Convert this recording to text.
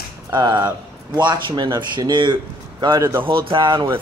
watchman of Chanute, guarded the whole town with